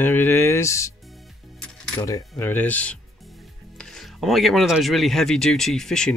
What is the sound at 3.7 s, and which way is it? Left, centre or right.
Speech, centre.